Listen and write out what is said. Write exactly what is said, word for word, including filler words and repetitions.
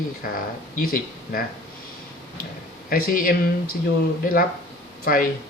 ขา ยี่สิบ นะ ไอ ซี MCU ได้รับไฟ